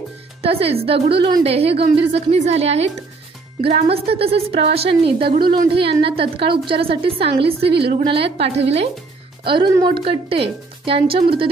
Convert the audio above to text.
तसेच दगडू लोंढे हे गंभीर जखमी झाले आहेत. ग्रामस्थ तसेच प्रवाशांनी दगडू लोंढे यांना तत्काळ उपचारासाठी सांगली सिव्हिल रुग्णालयात पाठविले. अरुण मोटकट्टे यांच्या मृतदेह.